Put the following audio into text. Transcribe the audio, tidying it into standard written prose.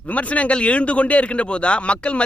விமர்சனங்கள் எழுந்து கொண்டே இருக்கின்ற போதுதான் மக்கள்.